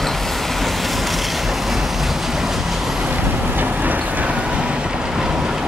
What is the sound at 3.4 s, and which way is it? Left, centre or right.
Vehicle, right.